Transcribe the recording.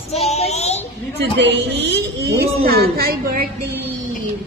Today is Tatay birthday.